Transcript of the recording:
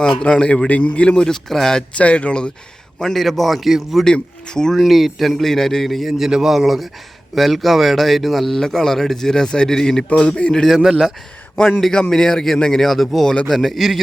മാത്രമാണ് എവിടെയെങ്കിലും ഒരു സ്ക്രാച്ച് ആയിട്ടുള്ളത്. വണ്ടിയുടെ ബാക്കി എവിടെയും full neat and clean ആയിട്ടിരിക്കുന്നു. ഈ എഞ്ചിന്റെ ഭാഗങ്ങളൊക്കെ വെൽ കവേർഡായിട്ട് നല്ല കളർ അടിച്ച് രസമായിട്ടിരിക്കുന്നു. ഇപ്പോൾ അത് പെയിന്റ് അടിച്ചെന്നല്ല, വണ്ടി കമ്പനി ഇറക്കിയെന്ന് എങ്ങനെയോ അതുപോലെ തന്നെ ഇരിക്കും.